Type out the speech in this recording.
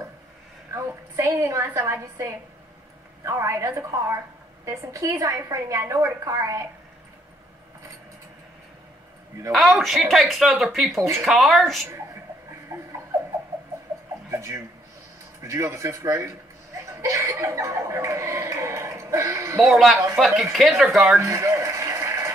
I don't say anything to myself. I just say, all right, there's a car. There's some keys right in front of me. I know where the car at. You know. Oh, she takes other people's cars. Did you go to fifth grade? More like fucking kindergarten.